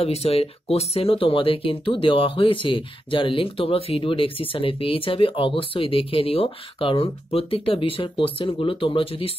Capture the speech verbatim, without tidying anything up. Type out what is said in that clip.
বিষয়ের কোশ্চেনও তোমাদের কিন্তু দেওয়া হয়েছে, যার লিঙ্ক তোমরা ভিডিও ডেসক্রিপশানে পেয়ে যাবে, অবশ্যই দেখে নিও। কারণ প্রত্যেকটা বিষয়ের কোশ্চেনগুলো তোমরা যদি